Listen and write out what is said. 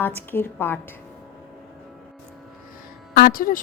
আজকের পাঠ। 1800।